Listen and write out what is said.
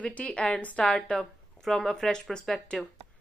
And start from a fresh perspective.